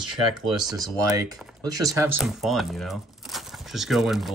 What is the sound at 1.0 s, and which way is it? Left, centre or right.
Speech, centre.